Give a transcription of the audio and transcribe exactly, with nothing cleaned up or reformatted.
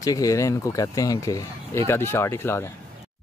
बच्चे खेल रहे हैं, इनको कहते हैं कि एक आधी शॉट ही खिला दें।